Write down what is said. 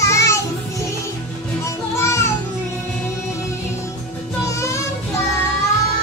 I see and tell me.